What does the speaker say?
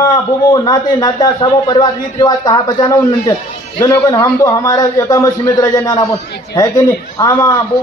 बुबू नाती नाता सब परिवार रीति रिवाज कहा बचाना उन जनों हम तो हमारा एक में सीमित रह जाना है कि नहीं। आमा।